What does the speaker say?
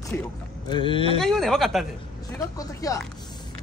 何回言うねん、分かったで。中学校の時は。